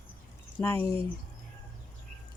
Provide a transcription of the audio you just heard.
ใน